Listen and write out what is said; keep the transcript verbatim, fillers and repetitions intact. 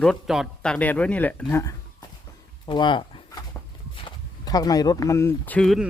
รถจอดตากแดดไว้นี่แหละนะฮะ เพราะว่า ข้างในรถมันชื้น